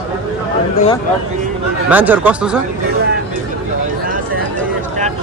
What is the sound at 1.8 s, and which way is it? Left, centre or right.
Speech, centre.